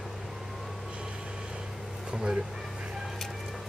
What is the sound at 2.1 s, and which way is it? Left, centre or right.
Speech, centre.